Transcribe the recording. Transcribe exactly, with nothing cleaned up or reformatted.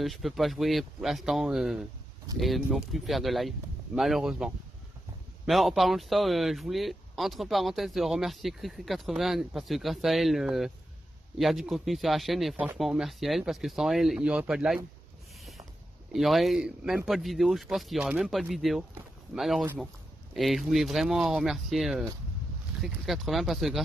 Je peux pas jouer pour l'instant euh, et non plus faire de live, malheureusement. Mais en parlant de ça, euh, je voulais entre parenthèses remercier Cricri quatre-vingts parce que grâce à elle, euh, il y a du contenu sur la chaîne et franchement merci à elle parce que sans elle, il n'y aurait pas de live. Il n'y aurait même pas de vidéo, je pense qu'il n'y aurait même pas de vidéo, malheureusement. Et je voulais vraiment remercier euh, Cricri quatre-vingts parce que grâce